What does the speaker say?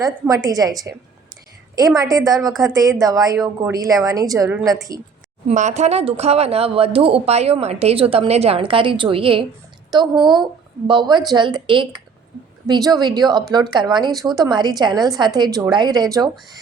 મટી જાય છે. એ માટે દર વખતે દવાઈઓ, ગોળી લેવાની જરૂર નથી. માથાના દુખાવાના વધુ ઉપાયો માટે જો તમને જાણકારી જોઈએ તો હું બહુ જ જલ્દ એક બીજો વિડીયો અપલોડ કરવાની છું, તો મારી ચેનલ સાથે જોડાઈ રહેજો.